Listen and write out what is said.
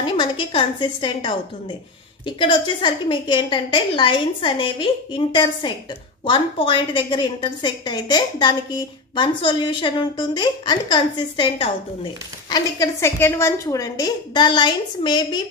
మనకి కన్సిస్టెంట్ అవుతుంది. ఇక్కడ వచ్చేసరికి మీకు ఏంటంటే లైన్స్ అనేవి intersect, one point దగ్గర ఇంటర్సెక్ట్ అయితే దానికి వన్ సొల్యూషన్ ఉంటుంది అండ్ కన్సిస్టెంట్ అవుతుంది. అండ్ ఇక్కడ సెకండ్ వన్ చూడండి, the lines may be